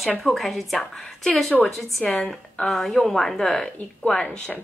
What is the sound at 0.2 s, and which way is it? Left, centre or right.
Speech, centre.